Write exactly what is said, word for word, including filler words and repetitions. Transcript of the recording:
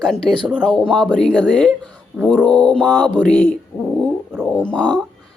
கண்ட்ரியை சொல்லுவோம். ரோமாபுரிங்கிறது உரோமாபுரி, உ ரோமா.